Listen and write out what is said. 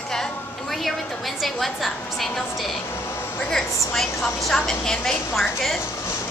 And we're here with the Wednesday What's Up for Sandhills Dig. We're here at Swank Coffee Shop and Handmade Market.